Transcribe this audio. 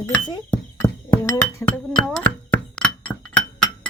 দিচ্ছি, এইভাবে থেঁতো করে নেওয়া।